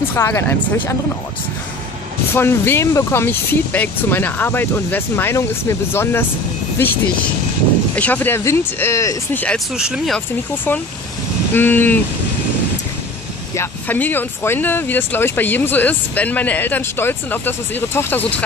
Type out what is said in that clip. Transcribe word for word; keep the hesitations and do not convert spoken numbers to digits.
Frage an einem völlig anderen Ort. Von wem bekomme ich Feedback zu meiner Arbeit und wessen Meinung ist mir besonders wichtig? Ich hoffe, der Wind äh, ist nicht allzu schlimm hier auf dem Mikrofon. Mm, ja, Familie und Freunde, wie das, glaube ich, bei jedem so ist. Wenn meine Eltern stolz sind auf das, was ihre Tochter so treibt,